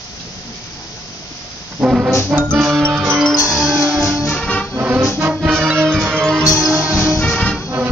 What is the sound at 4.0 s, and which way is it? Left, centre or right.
Music, left.